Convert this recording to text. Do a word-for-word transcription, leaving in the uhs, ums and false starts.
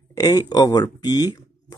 A over P.